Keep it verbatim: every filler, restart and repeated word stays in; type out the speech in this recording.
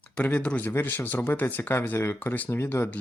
Привіт, друзі! Вирішив зробити цікаві корисні відео.